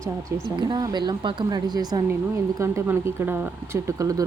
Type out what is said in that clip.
చారు చేశాను. ఇక్కడ బెల్లం పాకం రెడీ చేశాను నేను, ఎందుకంటే మనకి ఇక్కడ చెట్టుకలు.